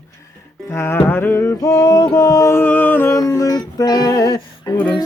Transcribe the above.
달을 보고 우는 늑대 울음.